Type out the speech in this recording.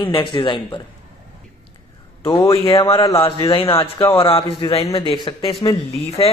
Next design पर। तो यह हमारा लास्ट डिजाइन आज का, और आप इस डिजाइन में देख सकते हैं इसमें लीफ है।